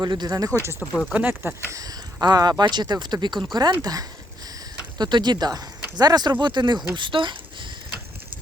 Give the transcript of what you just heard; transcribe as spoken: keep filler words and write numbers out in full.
Людина не хоче з тобою конекта, а бачите в тобі конкурента, то тоді да. Зараз роботи не густо.